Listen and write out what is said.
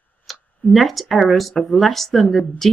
Net errors of less than the